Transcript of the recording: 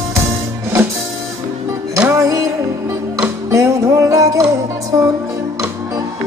아이를 매우 놀라게 했던.